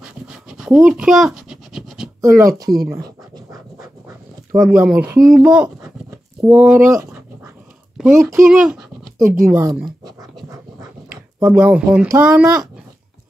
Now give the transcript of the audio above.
Cuccia e lattina. Poi abbiamo cibo, cuore, pettine e divano. Poi abbiamo fontana.